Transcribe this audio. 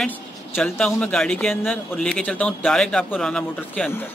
Friends चलता हूँ मैं गाड़ी के अंदर और लेके चलता हूँ डायरेक्ट आपको राणा मोटर्स के अंदर।